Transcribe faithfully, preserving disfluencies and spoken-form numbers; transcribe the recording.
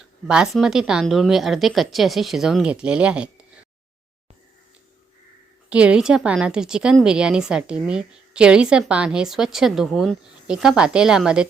बासमती तांदूळ मी अर्धे कच्चे असे शिजवून घेतलेले आहेत. केळीच्या पानातील चिकन बिर्याणीसाठी मी केळीचं पान हे स्वच्छ धुवून एका पातेल्यामध्ये.